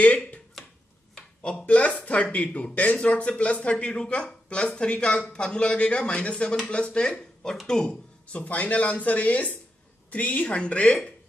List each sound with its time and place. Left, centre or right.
0.0 s speech: left
1.4 s a man's voice: centre
8.3 s a man's voice: left